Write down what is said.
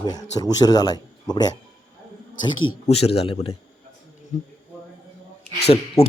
चल, उशीर झालाय बबड्या, चल की, उशीर झालाय बडे. चल उठ.